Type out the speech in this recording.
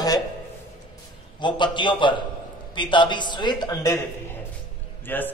है वो पत्तियों पर पीताबी श्वेत अंडे देती है।